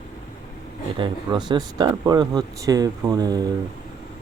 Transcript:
এটাই প্রসেস। তারপরে হচ্ছে ফোনের।